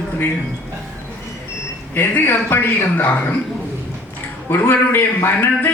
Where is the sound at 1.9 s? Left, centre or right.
Left.